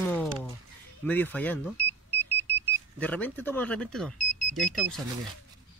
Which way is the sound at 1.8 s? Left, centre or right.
Centre.